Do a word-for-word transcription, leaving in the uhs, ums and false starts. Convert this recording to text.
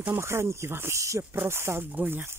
Там охранники вообще просто огонь.